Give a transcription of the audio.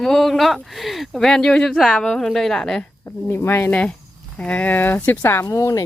โมงเนาะ แม่นอยู่13โมงเลยล่ะเด้อนี่ไม่แน่เออ13โมงนี่